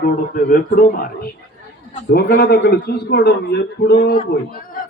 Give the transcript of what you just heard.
మేము ఎప్పుడో మానేసి, ఒకరిదొకరు చూసుకోవడం ఎప్పుడో పోయి.